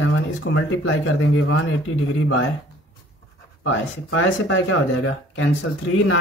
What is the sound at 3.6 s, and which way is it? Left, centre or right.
Speech, left.